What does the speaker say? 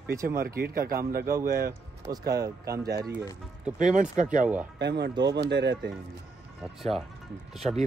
पीछे मार्केट का काम लगा हुआ है, उसका काम जारी है। तो पेमेंट्स का क्या हुआ? पेमेंट दो बंदे रहते हैं। अच्छा, तो शबीर।